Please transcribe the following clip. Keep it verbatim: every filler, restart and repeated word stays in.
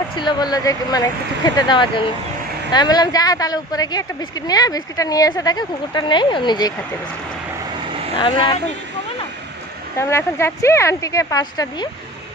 ছিল, বললো যে মানে কিছু খেতে দেওয়ার জন্য। আমি বললাম যা তাহলে উপরে গিয়ে একটা বিস্কিট নিয়ে আয়। বিস্কিটটা নিয়ে এসে দেখে কুকুরটা নেই, ও নিজেই খাচ্ছে বিস্কিট। আমরা এখন আমরা এখন যাচ্ছি আন্টিকে পাঁচটা দিয়ে।